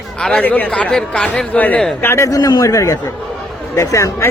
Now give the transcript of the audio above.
আর একজন কাঠের জন্য। কাঠের জন্য মরবার গেছে, দেখছেন?